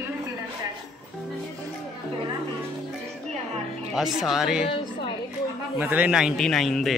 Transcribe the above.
अस सारे मतलब 99 दे।